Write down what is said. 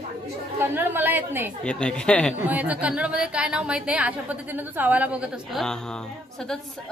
कन्नड मला येत नाही. येत नाही काय? मग याचं कन्नड मध्ये काय नाव माहित नाही. अशा पद्धतीने तो चावायला बघत असतो. हा हा सतत.